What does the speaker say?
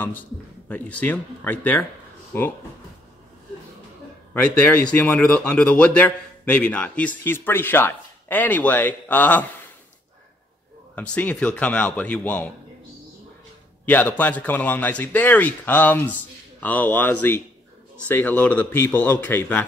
Right, you see him right there? Oh. Right there, you see him under the wood there? Maybe not. He's pretty shy. Anyway, I'm seeing if he'll come out, but he won't. Yeah, the plants are coming along nicely. There he comes. Oh, Ozzy, say hello to the people. Okay, back.